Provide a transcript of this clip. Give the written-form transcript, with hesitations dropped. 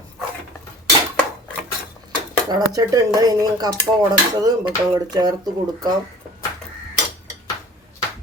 തിളച്ചിട്ടുണ്ട്. ഇനിയും കപ്പ ഉടച്ചത് നമുക്ക് അങ്ങോട്ട് ചേർത്ത് കൊടുക്കാം.